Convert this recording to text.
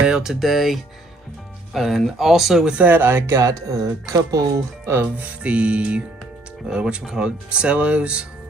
Mail today. And also with that, I got a couple of the, whatchamacallit, cellos.